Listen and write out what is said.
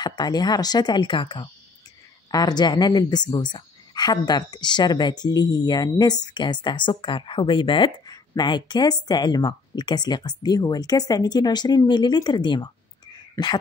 نحط عليها رشه تاع الكاكاو. رجعنا للبسبوسه. حضرت الشربات اللي هي نصف كاس تاع سكر حبيبات مع كاس تاع الماء. الكاس اللي قصدت به هو الكاس تاع 220 مليلتر ديما. نحط.